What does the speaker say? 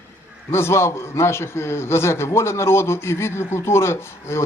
Назвав наших газети «Воля народу» і відділ культури.